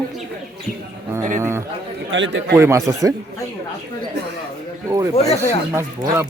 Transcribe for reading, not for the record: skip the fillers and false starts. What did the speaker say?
কই মাছ আছে। ওরে ভাই, শিং মাছ ভরা।